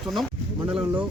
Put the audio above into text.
మండలంలో.